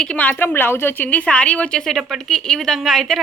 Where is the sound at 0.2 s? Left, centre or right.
Left.